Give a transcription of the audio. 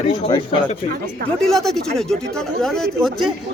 জটিলতা কিছু নেই, জটিলতা হচ্ছে।